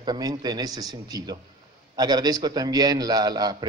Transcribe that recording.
En ese sentido. Agradezco también la